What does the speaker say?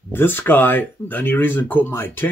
This guy, the only reason it caught my attention.